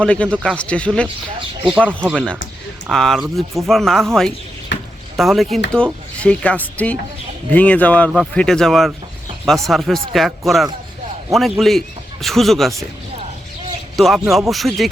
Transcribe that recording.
হলে কিন্তু কাজটি আসলে প্রপার হবে না। আর যদি প্রপার না হয় তাহলে কিন্তু সেই কাজটি ভেঙে যাওয়ার বা ফেটে যাওয়ার বা সারফেস ক্র্যাক করার অনেকগুলি সুযোগ আছে। তো আপনি অবশ্যই যে